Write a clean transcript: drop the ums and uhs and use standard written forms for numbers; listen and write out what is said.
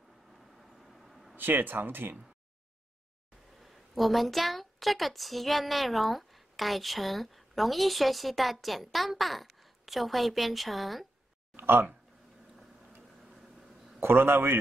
谢长廷。我们将这个祈愿内容改成容易学习的简单版，就会变成。コロナウイル。